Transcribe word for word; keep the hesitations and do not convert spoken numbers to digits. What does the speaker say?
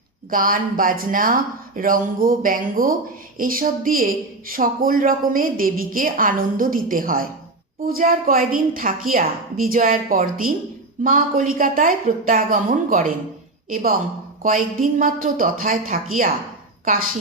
গান বাজনা, রঙ্গ ব্যঙ্গ এসব দিয়ে সকল রকমে দেবীকে আনন্দ দিতে হয়। পূজার কয়দিন থাকিয়া বিজয়ার পরদিন মা কলিকাতায় প্রত্যাগমন করেন এবং কয়েকদিন মাত্র তথায় থাকিয়া কাশী।